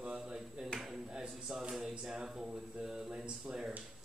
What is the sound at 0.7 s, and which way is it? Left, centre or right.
Speech, left.